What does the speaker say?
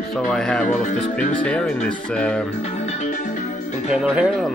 So I have all of the springs here in this container here, and